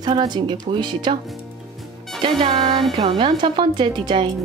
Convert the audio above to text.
사라진 게 보이시죠? 짜잔! 그러면 첫 번째 디자인.